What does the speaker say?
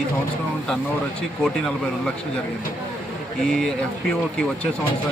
ఈ సంవత్సరం turn over వచ్చి 1,42,00,000 జరిగింది. ఈ ఎఫ్పిఓకి వచ్చే సంవత్సరం.